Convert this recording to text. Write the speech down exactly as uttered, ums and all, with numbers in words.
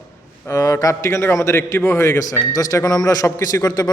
কার্ডটি কিন্তু আমাদের অ্যাক্টিভও হয়ে গেছে। জাস্ট এখন আমরা সব কিছুই করতে পারবো।